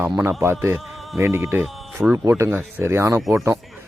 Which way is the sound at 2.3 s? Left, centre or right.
Right.